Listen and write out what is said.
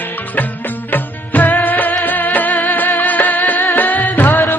હે.